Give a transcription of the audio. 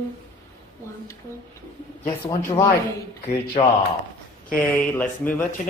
Want to Yes, want to ride. Good job. Okay, let's move on to